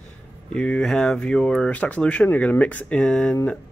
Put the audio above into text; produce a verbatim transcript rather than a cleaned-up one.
You have your stock solution. You're gonna mix in